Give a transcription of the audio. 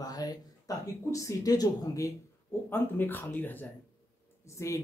है ताकि कुछ सीटें जो होंगे वो अंत में खाली रह जाए। इसे।